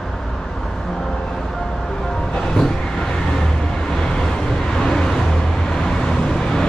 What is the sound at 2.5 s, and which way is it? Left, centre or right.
Vehicle, centre.